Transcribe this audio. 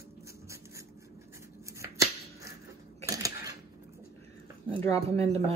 Okay. I'm gonna drop them into my